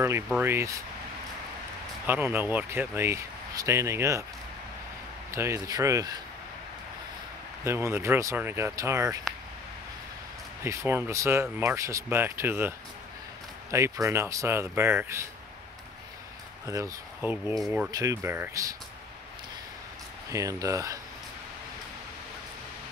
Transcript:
Barely breathe. I don't know what kept me standing up, to tell you the truth. Then when the drill sergeant got tired, he formed us up and marched us back to the apron outside of the barracks. Those old World War II barracks. And